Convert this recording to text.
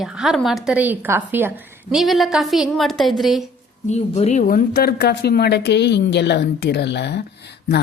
ಯಾರು ಮಾಡ್ತಾರೆ ಈ ಕಾಫಿಯ? ನೀವೆಲ್ಲ ಕಾಫಿ ಹೆಂಗೆ ಮಾಡ್ತಾ ಇದ್ರಿ? ನೀವು ಬರೀ ಒಂಥರ ಕಾಫಿ ಮಾಡೋಕ್ಕೆ ಹಿಂಗೆಲ್ಲ ಅಂತೀರಲ್ಲ.